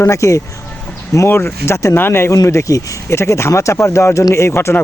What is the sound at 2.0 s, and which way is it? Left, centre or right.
Speech, left.